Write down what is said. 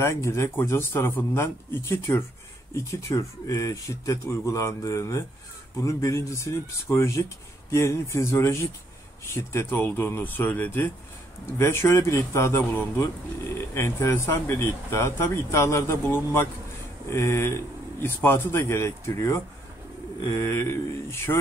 Serengil'e kocası tarafından iki tür şiddet uygulandığını, bunun birincisinin psikolojik, diğerinin fizyolojik şiddet olduğunu söyledi. Ve şöyle bir iddiada bulundu. Enteresan bir iddia. Tabii iddialarda bulunmak ispatı da gerektiriyor. Şöyle.